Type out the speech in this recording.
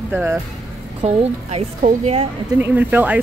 The cold, ice cold yet. It didn't even feel ice.